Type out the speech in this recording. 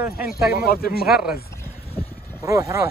الحين انت مغرز. روح روح.